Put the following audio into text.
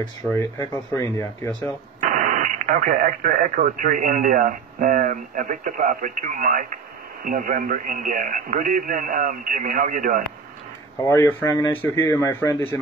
X-ray Echo 3 India, QSL. Okay, X-ray Echo 3 India, Victor Papa 2 Mike, November India. Good evening, Jimmy. How are you doing? How are you, Frank? Nice to hear you, my friend. This is